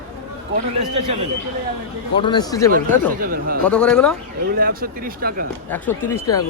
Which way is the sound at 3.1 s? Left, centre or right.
Right.